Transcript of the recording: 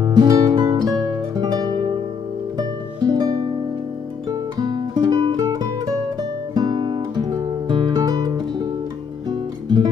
(no speech)